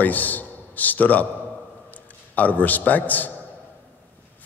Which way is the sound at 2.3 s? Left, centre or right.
Left.